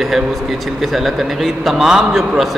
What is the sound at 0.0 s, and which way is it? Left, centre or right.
A man's voice, centre.